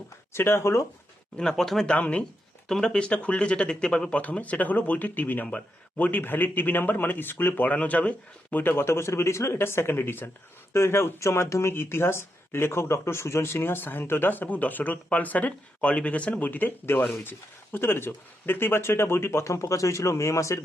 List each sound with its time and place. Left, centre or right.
0.3 s speech: left
1.4 s speech: centre
1.9 s speech: left
2.6 s speech: centre
4.2 s speech: left
8.6 s speech: left
9.6 s speech: left
11.7 s speech: left